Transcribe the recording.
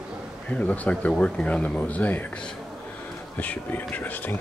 Here it looks like they're working on the mosaics. This should be interesting.